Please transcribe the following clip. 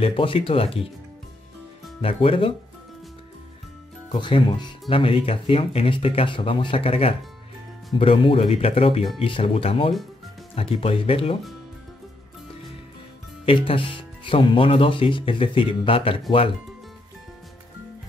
Depósito de aquí, ¿de acuerdo? Cogemos la medicación, en este caso vamos a cargar bromuro de ipratropio y salbutamol, aquí podéis verlo. Estas son monodosis, es decir, va tal cual.